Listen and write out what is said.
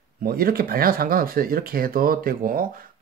뭐 이렇게 방향 상관없어요. 이렇게 해도 되고.